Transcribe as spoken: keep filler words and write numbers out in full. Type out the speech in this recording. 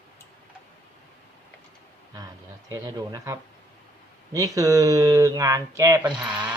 อ่าเดี๋ยว test ให้ดูนะครับ นี่คืองานแก้ปัญหา